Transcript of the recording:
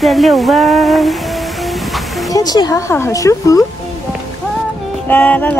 在遛弯儿，天气好好，好舒服。来来。